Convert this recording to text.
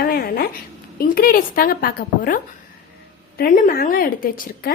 தேவையான இன்க்ரீடியன்ஸ் தாங்க பார்க்க போகிறோம். 2 மாங்காய் எடுத்து வச்சுருக்கேன்.